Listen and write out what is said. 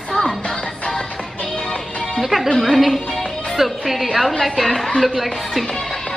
Song. Look at them running. So pretty. I would like to look like too.